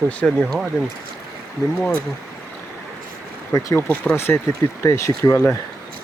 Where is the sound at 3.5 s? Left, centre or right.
Left.